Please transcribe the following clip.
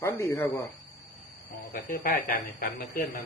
ฝันดีครับว่า อ๋อ ก็คือพระอาจารย์นี่ฝันเมื่อคืนมัน